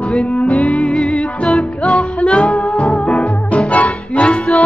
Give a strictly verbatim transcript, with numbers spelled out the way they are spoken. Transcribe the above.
غنيتك أحلى. يسعد.